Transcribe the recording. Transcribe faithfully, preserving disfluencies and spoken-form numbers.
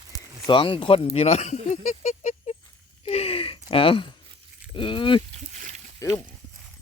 สองคนพี่น้อง เอา อื้อ อึ๊บ